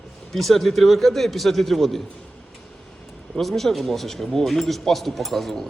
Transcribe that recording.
50 літрів РКД і 50 літрів води. Розмішай, будь ласка, бо люди ж пасту показували.